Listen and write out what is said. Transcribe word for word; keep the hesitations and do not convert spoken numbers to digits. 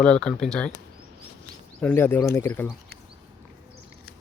కనిపించాయి. రండి, ఆ దేవాలయం దగ్గరికి వెళ్దాం.